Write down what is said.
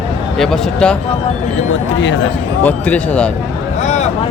এ বছরটা? 32,000। 32,000।